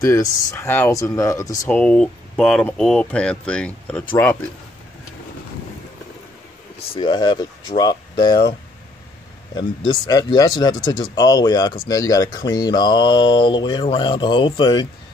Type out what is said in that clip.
This housing, this whole bottom oil pan thing, and I drop it. You see, I have it dropped down. And this, you actually have to take this all the way out because now you got to clean all the way around the whole thing.